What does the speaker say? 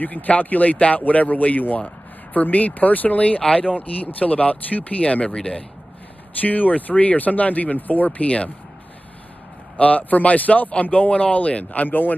You can calculate that whatever way you want. For me personally, I don't eat until about 2 p.m. every day. 2 or 3 or sometimes even 4 p.m. For myself, I'm going all in. I'm going